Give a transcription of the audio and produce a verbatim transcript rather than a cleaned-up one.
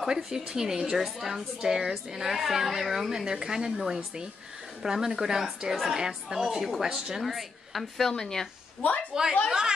Quite a few teenagers downstairs in our family room, and they're kind of noisy, but I'm gonna go downstairs and ask them a few questions. All right. I'm filming you. What? What? What?